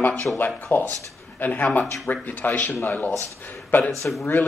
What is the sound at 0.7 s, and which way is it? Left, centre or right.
Speech, left.